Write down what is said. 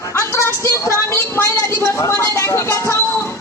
अन्तर्राष्ट्रिय श्रमिक महिला दिवस मनाइराखेका छौँ।